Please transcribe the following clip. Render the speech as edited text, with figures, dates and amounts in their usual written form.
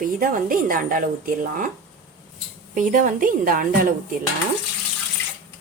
இப்போ இதை வந்து இந்த அண்டாவில் ஊற்றிடலாம். இப்போ இதை வந்து இந்த அண்டாவில் ஊற்றிடலாம்.